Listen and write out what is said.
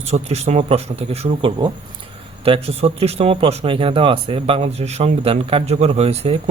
36তম প্রশ্ন থেকে শুরু করব। তো 136তম প্রশ্ন এখানে দেওয়া আছে, বাংলাদেশের সংবিধান কার্যকর হয়েছে।